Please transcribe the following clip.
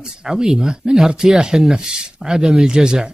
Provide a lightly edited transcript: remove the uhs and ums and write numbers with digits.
عظيمة، منها ارتياح النفس وعدم الجزع.